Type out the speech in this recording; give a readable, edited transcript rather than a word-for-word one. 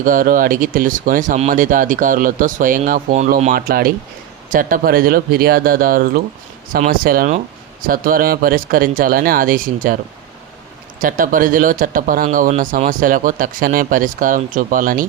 గారు అడిగి తెలుసుకొని సంబంధిత అధికారులతో స్వయంగా ఫోన్లో మాట్లాడి చట్ట పరిధిలో ఫిర్యాదుదారులు సమస్యలను సత్వరమే పరిష్కరించాలని ఆదేశించారు. చట్ట పరిధిలో చట్టపరంగా ఉన్న సమస్యలకు తక్షణమే పరిష్కారం చూపాలని.